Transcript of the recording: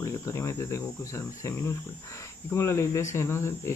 Obligatoriamente tengo que usar C minúscula. Y como la ley de senos